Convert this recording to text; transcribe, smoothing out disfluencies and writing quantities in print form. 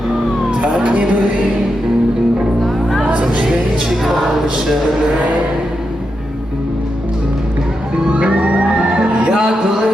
Так ніби завжди чекав лише мене. Як були.